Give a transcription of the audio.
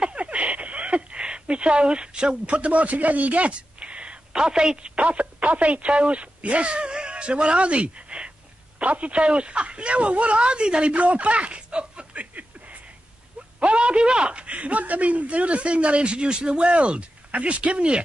Me toes. So put them all together, you get? Potatoes. Yes. So what are they? Potatoes. No, well, what are they that he brought back? What are they what? What, I mean, the other thing that I introduced to the world. I've just given you.